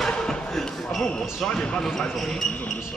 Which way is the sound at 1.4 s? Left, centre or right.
Left.